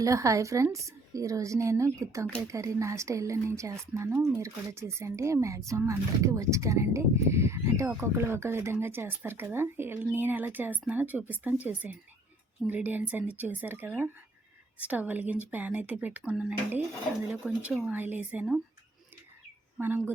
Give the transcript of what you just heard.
Hello hi friends, ఈరోజు నేను గుత్తొంకాయ curry నా స్టైల్లో నేను చేస్తున్నాను. మీరు కూడా చేసేయండి. మ్యాక్సిమం అందరికీ వచ్చు కానండి, అంటే ఒక్కొక్కరు ఒక విధంగా చేస్తారు కదా. నేను ఎలా చేస్తున్నానో చూపిస్తాను, చూసేయండి. ఇంగ్రీడియంట్స్ అన్నీ చూసారు కదా. స్టవ్ వెలిగించి ప్యాన్ అయితే పెట్టుకున్నానండి. అందులో కొంచెం ఆయిల్ వేసాను. మనం.